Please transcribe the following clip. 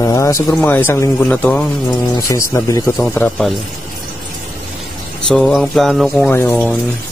Siguro mga isang linggo na to nung since nabili ko tong trapal. So ang plano ko ngayon,